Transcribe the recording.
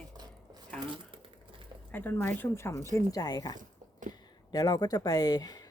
ถัง ให้ต้นไม้ชุ่มฉ่ำชื่นใจค่ะ เดี๋ยวเราก็จะไป